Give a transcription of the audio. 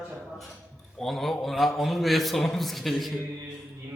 Onu Onur Bey'e sormamız gerekiyor.